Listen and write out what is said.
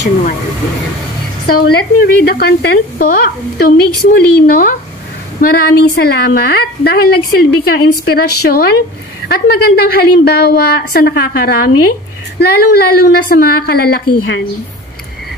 Nationwide. So, let me read the content po to Mygz Molino. Maraming salamat dahil nagsilbi kang inspirasyon at magandang halimbawa sa nakakarami, lalong-lalo na sa mga kalalakihan.